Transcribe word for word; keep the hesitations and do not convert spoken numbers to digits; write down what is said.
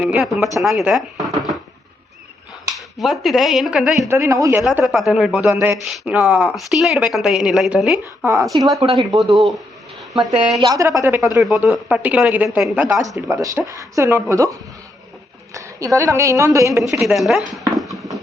ನಿಮಗೆ ತುಂಬ ಚೆನ್ನಾಗಿದೆ, ವರ್ತ್ ಇದೆ. ಏನಕ್ಕಂದರೆ ಇದರಲ್ಲಿ ನಾವು ಎಲ್ಲ ಥರದ ಪಾತ್ರೆನೂ ಇಡ್ಬೋದು. ಅಂದರೆ ಸ್ಟೀಲೇ ಇಡಬೇಕಂತ ಏನಿಲ್ಲ, ಇದರಲ್ಲಿ ಸಿಲ್ವರ್ ಕೂಡ ಇಡ್ಬೋದು, ಮತ್ತು ಯಾವ ಥರ ಪಾತ್ರೆ ಬೇಕಾದರೂ ಇಡ್ಬೋದು. ಪರ್ಟಿಕ್ಯುಲರ್ ಆಗಿದೆ ಅಂತ ಏನಿಲ್ಲ, ಗಾಜು ಇಡಬಾರ್ದು ಅಷ್ಟೇ. ಸೊ ನೋಡ್ಬೋದು, ಇದರಲ್ಲಿ ನಮಗೆ ಇನ್ನೊಂದು ಏನು ಬೆನಿಫಿಟ್ ಇದೆ ಅಂದರೆ.